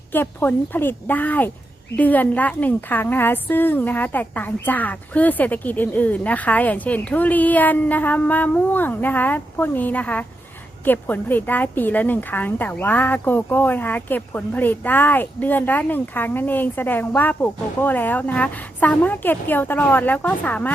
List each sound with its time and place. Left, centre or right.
0.1 s a woman's voice: left